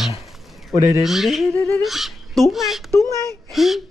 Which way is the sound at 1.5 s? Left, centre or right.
Left.